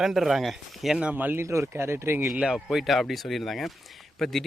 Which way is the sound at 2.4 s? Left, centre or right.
Centre.